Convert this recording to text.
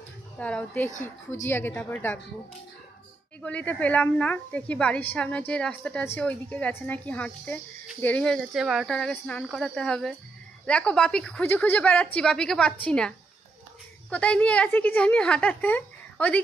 দাঁড়াও দেখি, খুঁজি আগে, তারপর ডাকবো। এই গলিতে পেলাম না, দেখি বাড়ির সামনে যে রাস্তাটা আছে ওইদিকে গেছে নাকি হাঁটতে। দেরি হয়ে যাচ্ছে, 12টার আগে স্নান করাতে হবে। দেখো বাপিকে খুঁজে খুঁজে বেড়াচ্ছি, বাপিকে পাচ্ছি না। কোথায় নিয়ে গেছে কি জানি হাঁটাতে। ওইদিকে।